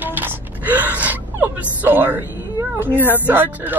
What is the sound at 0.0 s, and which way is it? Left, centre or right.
Gasp, right.